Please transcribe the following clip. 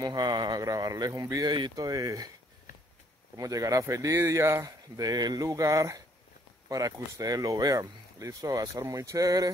Vamos a grabarles un videito de cómo llegar a Felidia, del lugar, para que ustedes lo vean. Listo, va a estar muy chévere.